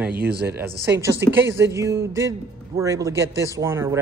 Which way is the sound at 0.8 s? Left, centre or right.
Centre.